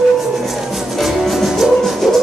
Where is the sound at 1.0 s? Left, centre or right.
Centre.